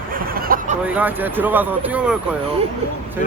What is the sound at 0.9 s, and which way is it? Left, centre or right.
Speech, centre.